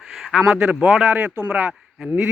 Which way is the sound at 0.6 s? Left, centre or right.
Centre.